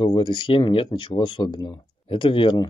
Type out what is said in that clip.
В этой схеме нет ничего особенного. Это верно.